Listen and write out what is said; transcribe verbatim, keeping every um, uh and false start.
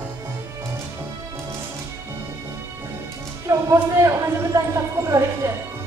今日こうして同じ舞台に立つことができて。